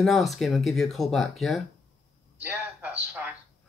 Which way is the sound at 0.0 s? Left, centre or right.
Centre.